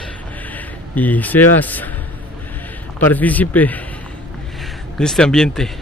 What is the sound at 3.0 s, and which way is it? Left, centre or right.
Speech, centre.